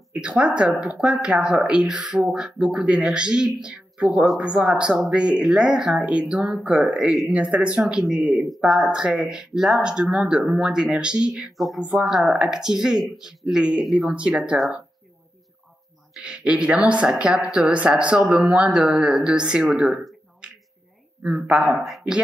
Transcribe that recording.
Étroite. Pourquoi? Car il faut beaucoup d'énergie pour pouvoir absorber l'air et donc une installation qui n'est pas très large demande moins d'énergie pour pouvoir activer les ventilateurs. Et évidemment, ça capte, ça absorbe moins de CO2 par an. Il y